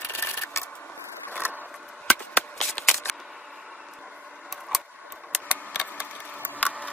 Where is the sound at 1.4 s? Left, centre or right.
Right.